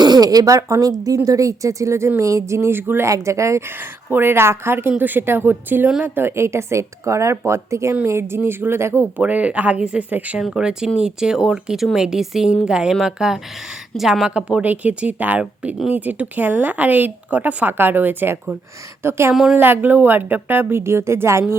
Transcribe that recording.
এবার অনেক দিন ধরে ইচ্ছা ছিল যে মেয়ের জিনিসগুলো এক জায়গায় করে রাখার, কিন্তু সেটা হচ্ছিল না। তো এইটা সেট করার পর থেকে মেয়ের জিনিসগুলো দেখো, উপরে হাগিসের সেকশন করেছি, নিচে ওর কিছু মেডিসিন, গায়ে মাখা জামা কাপড় রেখেছি, তার নিচে একটু খেলনা, আর এই কটা ফাঁকা রয়েছে এখন। তো কেমন লাগলো ওয়ার্ডরোবটা ভিডিওতে জানিয়ে।